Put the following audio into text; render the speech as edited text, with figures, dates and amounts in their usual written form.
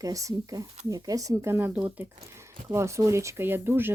М'якесенька, м'якесенька на дотик. Клас, Олечка, я дуже.